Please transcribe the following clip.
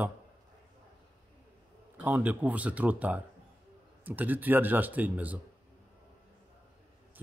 Quand on découvre, c'est trop tard. On te dit, tu as déjà acheté une maison.